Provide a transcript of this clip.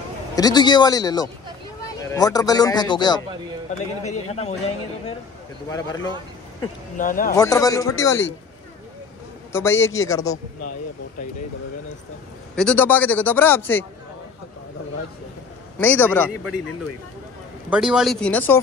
रितु ये वाली ले लो, वाटर बैलून फेंकोगे आप। पर लेकिन फिर ये खत्म हो जाएंगे तो फिर दोबारा भर लो। ना ना वाटर बैलून छोटी वाली तो भाई एक ये कर दो। ना ये बहुत टाइट है, दबेगा नहीं इसका। रितु दबा के देखो, दब रहा है आपसे? नहीं दब रहा। बड़ी ले लो एक, बड़ी वाली थी ना सॉफ्ट।